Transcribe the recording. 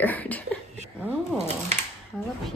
Oh, jalapeno.